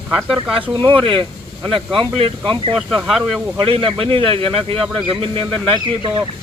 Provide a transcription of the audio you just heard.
ખાતર કાસું ન રહે અને કમ્પ્લીટ કમ્પોસ્ટ સારું એવું હળીને બની જાય, જેનાથી આપણે જમીનની અંદર નાખવી તો.